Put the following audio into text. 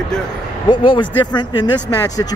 What was different in this match that you